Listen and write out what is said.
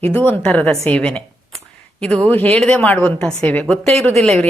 ಇದು ಒಂಥರದ ಸೇವೆನೇ. ಇದು ಹೇಳದೆ ಮಾಡುವಂಥ ಸೇವೆ, ಗೊತ್ತೇ ಇರುವುದಿಲ್ಲ ಇವರು.